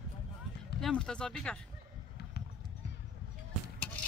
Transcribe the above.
بیا مرتضی، بگر.